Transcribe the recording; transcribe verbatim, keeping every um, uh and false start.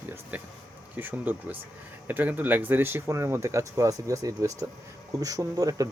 দেখেন কি সুন্দর ড্রেস। এটা কিন্তু লাক্সারি শিফনের মধ্যে কাজ করা আছে ভিউয়ার্স। এই ড্রেসটা খুবই সুন্দর একটা।